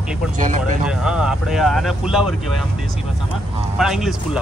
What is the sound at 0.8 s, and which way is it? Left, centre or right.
Speech, centre.